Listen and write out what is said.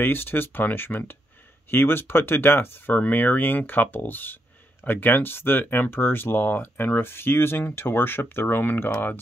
Faced his punishment. He was put to death for marrying couples against the emperor's law and refusing to worship the Roman gods.